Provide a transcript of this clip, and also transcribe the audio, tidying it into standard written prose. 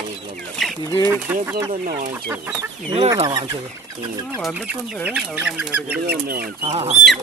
ഇത് ഇദ്ദേഹത്തിന് തന്നെ വാങ്ങിച്ചത്. നിങ്ങളാണോ വാങ്ങിച്ചത്? വന്നിട്ടുണ്ട്, അത് നമ്മൾ ഇവിടെ തന്നെ വാങ്ങിച്ചത്.